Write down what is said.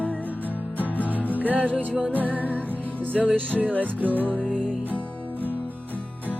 Кажуть, вона залишилась в крові.